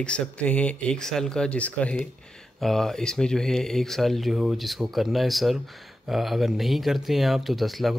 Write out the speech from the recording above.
देख सकते हैं 1 साल का जिसका है, इसमें जो है 1 साल जो है जिसको करना है सर्व, अगर नहीं करते हैं आप तो 10 लाख।